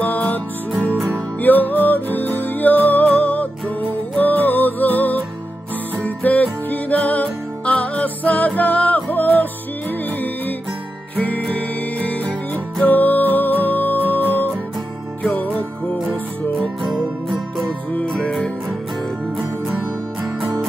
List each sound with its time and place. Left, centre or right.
0.0 s music: left
1.4 s music: left
11.5 s music: left
16.8 s music: centre